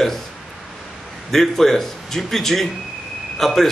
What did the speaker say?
Dele foi essa, de impedir a pressão.